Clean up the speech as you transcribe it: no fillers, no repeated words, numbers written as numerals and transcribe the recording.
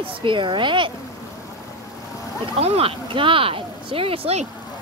Spirit. Like, oh my god. Seriously?